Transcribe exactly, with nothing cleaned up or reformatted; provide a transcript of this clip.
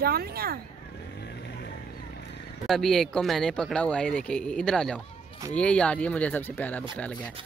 अभी एक को मैंने पकड़ा हुआ है, देखिए, इधर आ जाओ। ये यार, ये मुझे सबसे प्यारा बकरा लगा है।